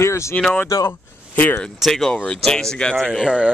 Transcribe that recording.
Here's, you know what though? Here, take over. Jason got to take over.